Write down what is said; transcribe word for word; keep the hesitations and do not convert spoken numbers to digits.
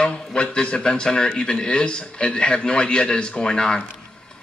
What this event center even is and have no idea that it's going on.